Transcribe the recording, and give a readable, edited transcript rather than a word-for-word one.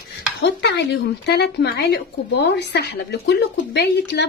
حط عليهم 3 معالق كبار سحلب لكل كوباية لبن.